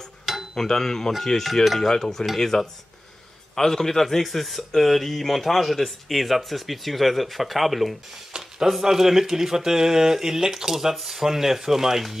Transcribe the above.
Und dann montiere ich hier die Halterung für den E-Satz. Also kommt jetzt als nächstes die Montage des E-Satzes bzw. Verkabelung. Das ist also der mitgelieferte Elektrosatz von der Firma.